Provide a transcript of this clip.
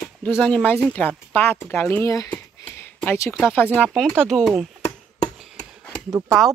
Dos animais entrar. Pato, galinha. Aí Tico tá fazendo a ponta do pau.